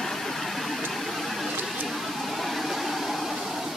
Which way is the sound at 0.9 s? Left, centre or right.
Centre.